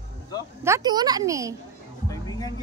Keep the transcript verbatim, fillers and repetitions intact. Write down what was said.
Dati wala ni. Timingan.